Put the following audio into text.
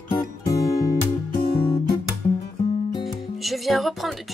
Je viens reprendre du